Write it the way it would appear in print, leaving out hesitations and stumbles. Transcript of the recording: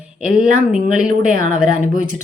എല്ലാം നിങ്ങളിലൂടെയാണ് അവർ അനുഭവിച്ചിട്ടുള്ളത്.